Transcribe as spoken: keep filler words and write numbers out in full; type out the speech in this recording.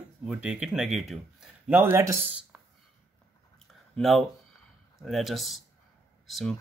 We take it negative. Now let us now let us.